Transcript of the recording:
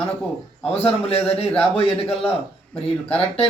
మనకు అవసరం లేదని రాబోయే ఎన్నికల్లో మరి వీళ్ళు కరెక్ట్.